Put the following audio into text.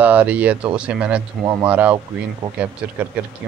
आ रही है तो उसे मैंने धुआं मारा और क्वीन को कैप्चर कर कर।